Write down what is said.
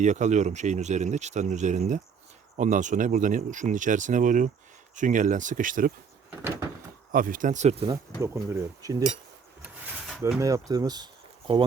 Yakalıyorum şeyin üzerinde, çıtanın üzerinde. Ondan sonra buradan şunun içerisine vuruyorum. Süngerle sıkıştırıp hafiften sırtına dokunduruyorum. Şimdi bölme yaptığımız kovan.